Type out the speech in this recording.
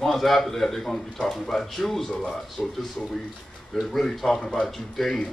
Ones after that, they're going to be talking about Jews a lot. So just so they're really talking about Judeans.